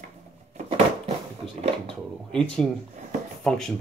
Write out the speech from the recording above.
I think there's 18 total. 18 function